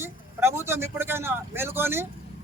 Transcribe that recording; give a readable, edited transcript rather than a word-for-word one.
ప్రభుత్వం ఇప్పటికైనా మేలుకొని.